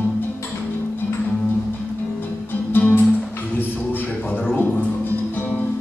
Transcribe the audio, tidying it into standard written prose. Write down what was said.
И не слушай подруг.